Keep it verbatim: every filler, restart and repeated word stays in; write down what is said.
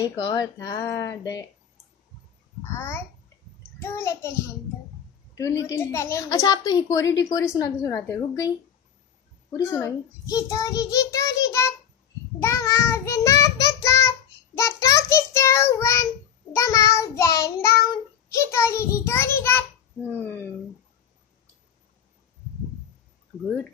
एक और था। और two little hand. Two little. अच्छा, आप तो हिकोरी डिकोरी सुनाते सुनाते रुक गई, पूरी सुनाई। Hickory dickory dock, the mouse is not the clock, the clock is so one, the mouse went down. Hickory dickory dock. Hmm, good.